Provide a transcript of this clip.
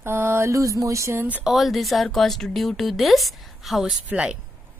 loose motions, all these are caused due to this housefly.